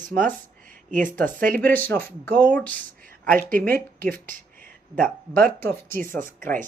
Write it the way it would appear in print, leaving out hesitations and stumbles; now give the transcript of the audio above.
Christmas is the celebration of God's ultimate gift, the birth of Jesus Christ.